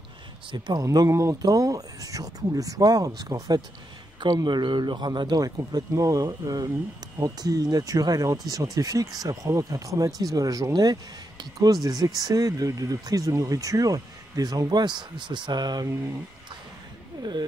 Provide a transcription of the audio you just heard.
C'est pas en augmentant, surtout le soir, parce qu'en fait, comme le ramadan est complètement anti-naturel et anti-scientifique, ça provoque un traumatisme à la journée qui cause des excès de prise de nourriture, des angoisses.